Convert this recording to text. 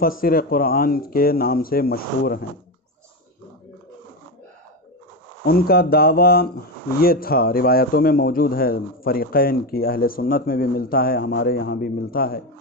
मुफस्सिर कुरान के नाम से मशहूर हैं। उनका दावा ये था, रिवायतों में मौजूद है, फ़रीक़ैन की अहले सुन्नत में भी मिलता है, हमारे यहाँ भी मिलता है।